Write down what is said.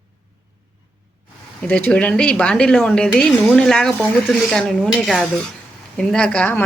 ఇదో చూడండి, ఈ బాండీలో ఉండేది నూనెలాగా పొంగుతుంది కానీ నూనె కాదు. ఇందాక.